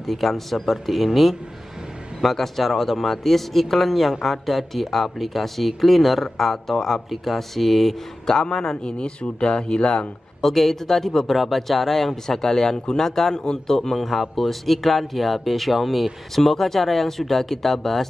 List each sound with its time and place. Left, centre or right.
0.0 s speech: centre
8.5 s speech: centre
10.4 s speech: centre